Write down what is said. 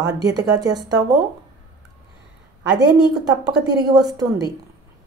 బాధ్యతగా చేస్తావో అదే నీకు తప్పక తిరిగి వస్తుంది.